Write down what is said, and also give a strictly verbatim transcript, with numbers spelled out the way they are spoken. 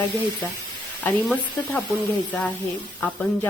घ्यायचा आणि मस्त थापून घ्यायचा आहे. आपण ज्या.